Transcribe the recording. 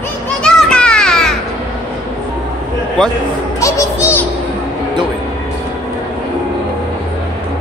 What? ABC. Do it.